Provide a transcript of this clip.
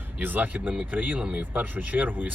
Із західними країнами, і в першу чергу із